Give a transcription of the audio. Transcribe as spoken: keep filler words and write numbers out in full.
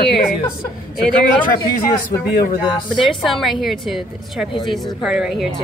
Trapezius. So Yeah, there is. Trapezius would be over this. But there's some right here too. The trapezius is part of right here too.